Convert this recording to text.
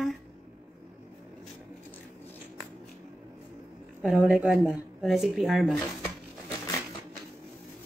Para walay kuan ba? Walay CPR ba?